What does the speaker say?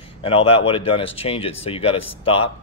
And all that would have done is change it. So you got to stop.